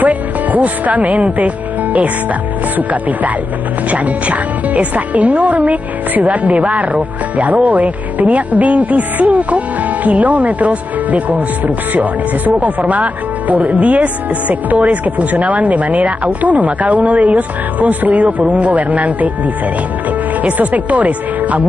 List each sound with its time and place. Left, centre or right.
0.0 s speech: right
2.9 s speech: right
20.5 s speech: right